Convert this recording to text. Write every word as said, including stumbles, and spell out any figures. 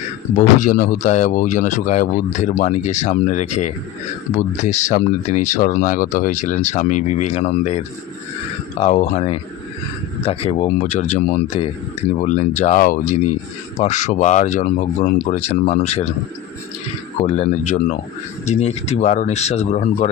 বহুজন হুতায় বহুজন সুখায় বুদ্ধের বাণীকে সামনে রেখে বুদ্ধের সামনে তিনি শরণাগত হয়েছিলেন। স্বামী বিবেকানন্দের আহ্বানে তাকে ব্রহ্মচর্য মন্ত্রে তিনি বললেন, যাও, যিনি পাঁচশো বার জন্মগ্রহণ করেছেন মানুষের কল্যাণের জন্য, যিনি একটি বারও নিঃশ্বাস গ্রহণ করেন।